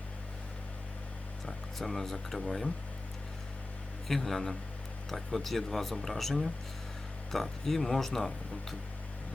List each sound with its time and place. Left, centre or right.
1.5 s speech: centre
4.1 s speech: centre